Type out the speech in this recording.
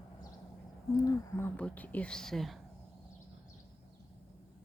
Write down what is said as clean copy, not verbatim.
Ну, мабуть, і все.